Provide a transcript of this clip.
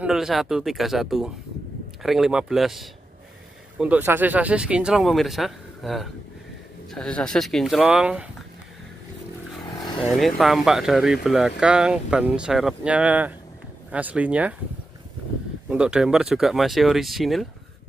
0131 ring 15. Untuk sasis-sasis kinclong pemirsa. Nah, sasis-sasis kinclong. Nah, ini tampak dari belakang ban serepnya aslinya. Untuk damper juga masih orisinil.